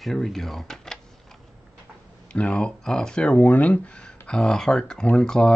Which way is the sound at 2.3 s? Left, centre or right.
Left.